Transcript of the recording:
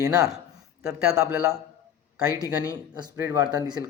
येणार, तर त्यात आपल्याला काही ठिकाणी स्प्रेड वाढताना दिसेल.